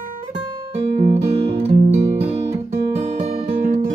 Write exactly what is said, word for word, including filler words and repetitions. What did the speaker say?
(no speech)